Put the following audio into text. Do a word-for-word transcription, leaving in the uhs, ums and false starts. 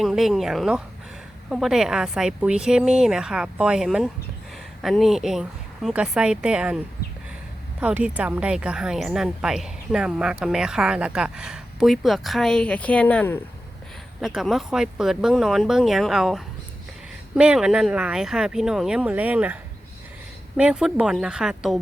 เร่งหยังเนาะ เราบ่ได้อาศัยปุ๋ยเคมีแหมค่ะ ปล่อยให้มัน อันนี้เอง มันก็ใส่แต่อัน เท่าที่จำได้ก็ให้อันนั้นไปน้ำหมักกับแม่ค่ะ แล้วก็ปุ๋ยเปลือกไข่ก็แค่นั้น แล้วก็มาคอยเปิดเบิ่งหนอนเบิ่งหยังเอา แมงอันนั้นหลายค่ะ พี่น้องยามมื้อแลงนะ แมงฟุตบอลนะคะโต